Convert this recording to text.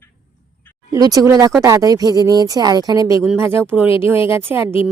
লুচিগুলো দেখো তাড়াতাড়ি ভেজে নিয়েছে, আর এখানে বেগুন ভাজাও পুরো রেডি হয়ে গেছে, আর ডিম।